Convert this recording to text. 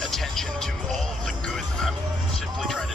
Attention to all of the good. I'm simply trying to.